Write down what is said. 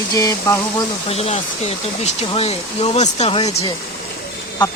যে বাহুবল উপজেলা আজকে এত বৃষ্টি হয়ে এই অবস্থা হয়েছে।